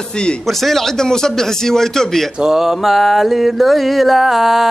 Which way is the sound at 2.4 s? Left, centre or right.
Centre.